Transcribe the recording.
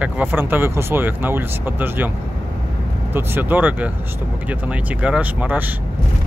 Как во фронтовых условиях, на улице под дождем. Тут все дорого, чтобы где-то найти гараж, мараж.